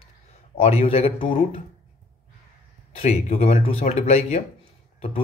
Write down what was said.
और ये हो जाएगा 2√3, क्योंकि मैंने 2 से मल्टीप्लाई किया तो 2।